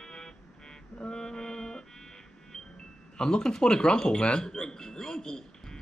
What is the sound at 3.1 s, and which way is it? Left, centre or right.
A man's voice, centre.